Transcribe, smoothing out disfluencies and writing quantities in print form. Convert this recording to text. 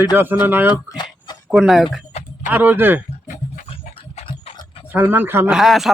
এটা আছে না নায়ক? কোন নায়ক? আর ওই যে সালমান খান। হ্যাঁ।